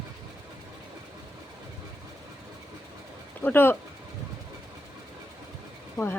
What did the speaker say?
ওটো। ও।